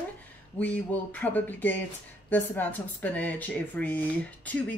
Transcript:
We will probably get this amount of spinach every 2 weeks.